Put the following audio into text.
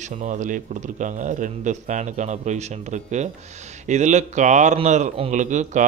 ப்ரொவிஷனும் அதிலே கொடுத்துருக்காங்க. 2 ஃபேனுக்கான ப்ரொவிஷன் இருக்குது. இதில் கார்னர் உங்களுக்கு.